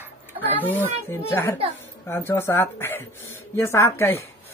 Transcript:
2 3 4 5 6 7, ये 7 का ही।